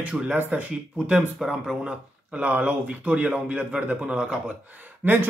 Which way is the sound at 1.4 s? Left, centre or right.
Centre.